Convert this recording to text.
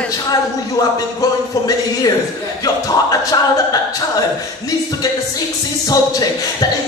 Child who you have been growing for many years. You have taught a child that that child needs to get the 6C subject, that